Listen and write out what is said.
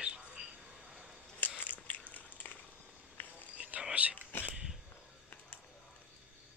Kita masih.